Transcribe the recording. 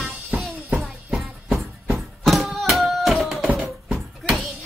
Things like that. Oh, green.